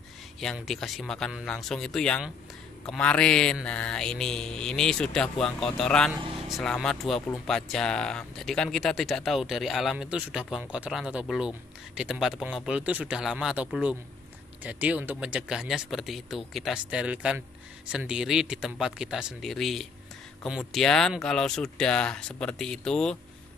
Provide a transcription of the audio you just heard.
Yang dikasih makan langsung itu yang kemarin. Nah, ini sudah buang kotoran selama 24 jam. Jadi kan kita tidak tahu dari alam itu sudah buang kotoran atau belum. Di tempat pengepul itu sudah lama atau belum. Jadi untuk mencegahnya seperti itu, kita sterilkan sendiri di tempat kita sendiri. Kemudian kalau sudah seperti itu,